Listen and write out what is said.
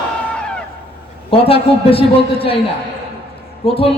কথা খুব বেশি বলতে চাই না। প্রথম।